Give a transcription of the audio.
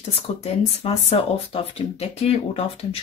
Das Kondenswasser oft auf dem Deckel oder auf den